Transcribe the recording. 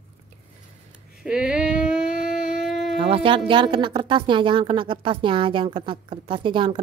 Awas, jangan kena kertasnya, jangan kena kertasnya, jangan kena kertasnya, jangan kena.